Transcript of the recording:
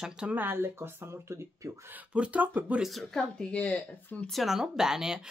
100 ml e costa molto di più. Purtroppo i burri struccanti che funzionano bene.